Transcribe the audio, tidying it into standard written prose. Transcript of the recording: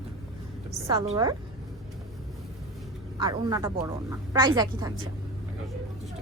সালোয়ার আর ওড়নাটা বড় ওড়না, প্রাইস একই থাকছে। 1150।